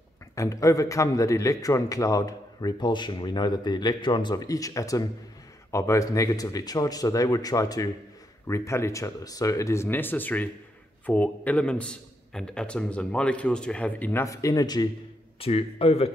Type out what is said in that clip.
and overcome that electron cloud repulsion. We know that the electrons of each atom are both negatively charged, so they would try to repel each other. So it is necessary for elements and atoms and molecules to have enough energy to overcome.